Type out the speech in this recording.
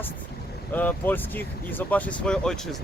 Polskich i zobaczyć swoją ojczyznę.